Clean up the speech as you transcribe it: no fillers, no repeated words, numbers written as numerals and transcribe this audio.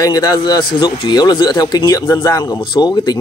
Đây người ta sử dụng chủ yếu là dựa theo kinh nghiệm dân gian của một số cái tỉnh.